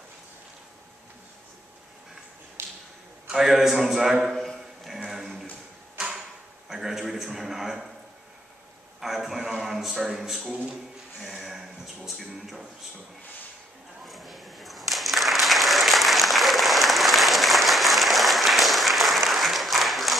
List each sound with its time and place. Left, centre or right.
2.6 s a sound: right
3.3 s a man's voice: centre
5.9 s tick-tock: centre
6.7 s a man's voice: centre
9.0 s a man's voice: centre
10.7 s a sound: centre
14.0 s applause: centre